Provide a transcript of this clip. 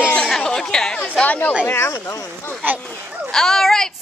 Okay. So I know where I'm going. All right.